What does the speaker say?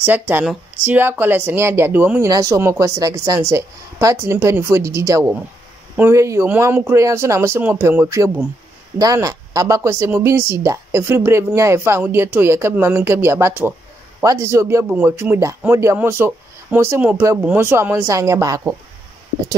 Sector no, serial callers ne adeade, wɔn nyinaa sɛ wɔn kɔ strike sane sɛ party no mpanimfoɔ didi gya wɔn. Monhwɛ yie o, mo ara mo kuro yɛn nso na mo se mo pɛ nwɔtwe abom. Ghana, abakɔsɛm mu bi nsi da, ɛfiri berɛ nya yɛfa ahodie too yɛka bi ma menka bi abatoɔ. Wate sɛ obi abu nwɔtwe mu da, mo deɛ mo so mo se mo pɛ abu, mo nso a mo nsa anyɛ baako. Ɛto.